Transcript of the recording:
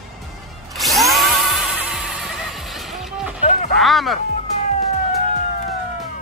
عامر.